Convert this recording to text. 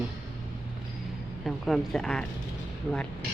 ทำความสะอาดวัด